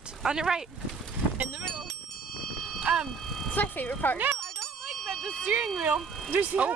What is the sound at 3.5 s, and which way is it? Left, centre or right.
Speech, left.